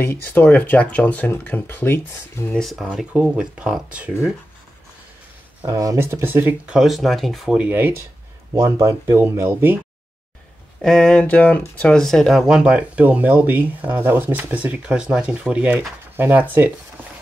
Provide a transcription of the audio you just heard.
The story of Jack Johnson completes in this article with part 2. Mr. Pacific Coast 1948, won by Bill Melby. And so as I said, won by Bill Melby, that was Mr. Pacific Coast 1948, and that's it.